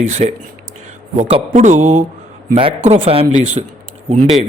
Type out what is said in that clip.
ఒకప్పుడు macro families ఉండేవి.